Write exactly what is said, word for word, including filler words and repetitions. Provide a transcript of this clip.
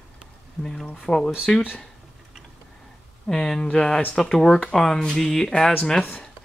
And they'll follow suit. And uh, I still have to work on the azimuth.